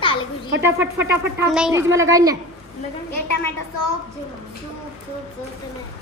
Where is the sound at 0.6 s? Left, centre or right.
Centre.